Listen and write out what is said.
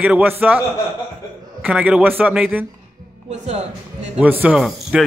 Get a what's up? Can I get a what's up, Nathan? What's up? Nathan? What's up? There.